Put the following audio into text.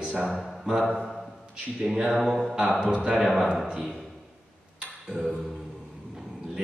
Ma ci teniamo a portare avanti le